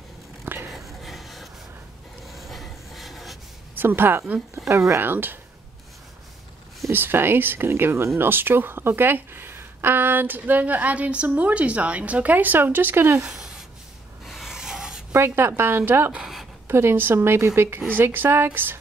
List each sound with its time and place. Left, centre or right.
0.7 s a sound: centre
3.7 s speech: right
4.6 s speech: right
5.1 s speech: right
6.9 s speech: right
13.2 s a sound: centre
14.2 s rub: centre
15.1 s speech: right
16.2 s a sound: centre
16.6 s speech: right